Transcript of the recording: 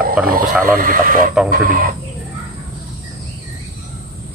Perlu ke salon, kita potong jadi.